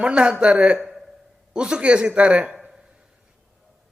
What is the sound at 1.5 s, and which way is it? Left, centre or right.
Speech, centre.